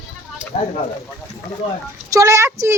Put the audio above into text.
চলে যাচ্ছি।